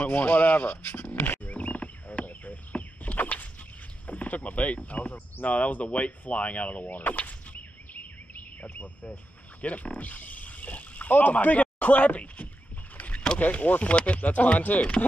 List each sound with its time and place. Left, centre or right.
0.0 s speech: left
1.5 s a sound: left
4.1 s speech: left
12.9 s vehicle: left
13.4 s speech: left